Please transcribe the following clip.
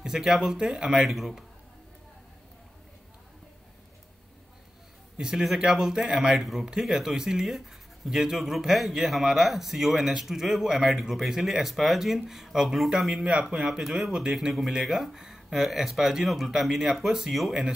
इसे क्या बोलते हैं, एमाइड ग्रुप। इसलिए इसे क्या बोलते हैं, एमाइड ग्रुप, ठीक है। तो इसीलिए ये जो ग्रुप है ये हमारा CONH2 जो है वो एमाइड ग्रुप है। इसीलिए एस्पाराजिन और ग्लूटामीन में आपको यहाँ पे जो है वो देखने को मिलेगा, एस्पाराजिन और ग्लूटामीन आपको CONH।